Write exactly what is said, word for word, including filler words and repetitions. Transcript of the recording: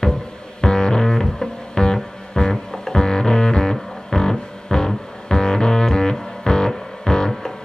(no speech)